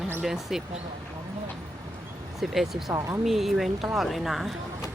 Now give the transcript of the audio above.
นะคะเดือน10 11 12ก็มีอีเวนต์ตลอดเลยนะ